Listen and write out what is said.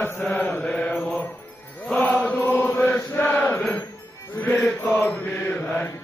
Веселило, в саду вишневим, цвіток біленький.